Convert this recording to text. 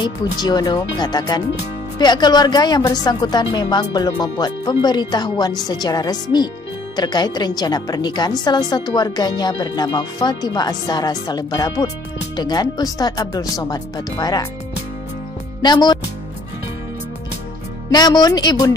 Pujiono mengatakan pihak keluarga yang bersangkutan memang belum membuat pemberitahuan secara resmi terkait rencana pernikahan salah satu warganya bernama Fatimah Azzahra Salim Barabun dengan Ustadz Abdul Somad Batubara. Namun Ibunda